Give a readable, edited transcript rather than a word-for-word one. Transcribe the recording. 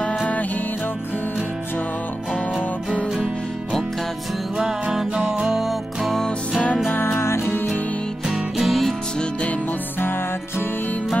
広く丈夫、おかずは残さない、いつでも先。